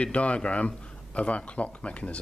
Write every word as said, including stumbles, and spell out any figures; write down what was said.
Diagram of our clock mechanism.